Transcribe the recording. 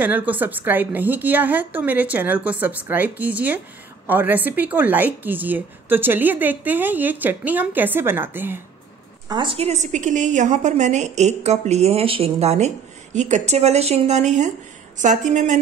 Channel को subscribe नहीं किया है तो मेरे चैनल को सब्सक्राइब कीजिए और रेसिपी को लाइक कीजिए। तो चलिए देखते हैं ये चटनी हम कैसे बनाते हैं। आज की रेसिपी के लिए यहाँ पर मैंने 1 कप लिए हैं शेंगदाने। ये कच्चे वाले शेंगदाने हैं। साथ ही में मैंने